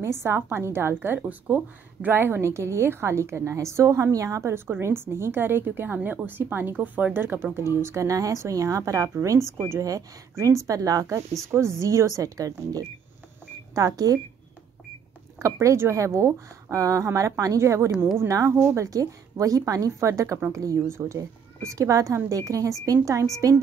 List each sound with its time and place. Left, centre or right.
0.0 s a woman's voice: right
15.3 s a woman's voice: right